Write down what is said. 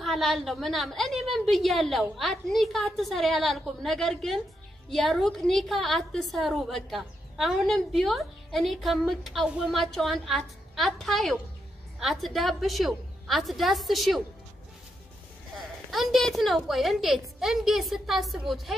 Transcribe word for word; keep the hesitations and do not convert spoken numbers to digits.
ሀላል ነው ምናምን። እኔ ምን ብያለሁ? ኒካ አትሰሪ አላልኩም። ነገር ግን የሩቅ ኒካ አትሰሩ በቃ። አሁንም ቢሆን እኔ ከምቃወማቸው አንድ አታዩ፣ አትዳብሽው፣ አትዳስሽው። እንዴት ነው? ቆይ እንዴት እንዴት ስታስቡት?